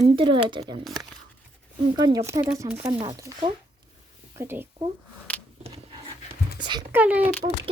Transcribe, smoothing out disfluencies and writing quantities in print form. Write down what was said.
만들어야 되겠네요. 이건 옆에다 잠깐 놔두고, 그리고 색깔을 뽑게.